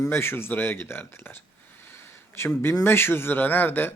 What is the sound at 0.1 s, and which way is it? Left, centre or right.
Speech, left.